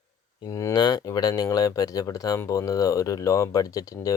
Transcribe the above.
ഇന്ന് ഇവിടെ നിങ്ങളെ പരിചയപ്പെടുത്താൻ പോകുന്നത് ഒരു ലോ ബഡ്ജറ്റിന്റെ.